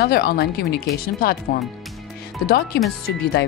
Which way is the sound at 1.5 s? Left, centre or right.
Left.